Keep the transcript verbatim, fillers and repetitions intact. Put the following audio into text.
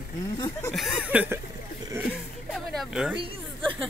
Having a Yeah? breeze.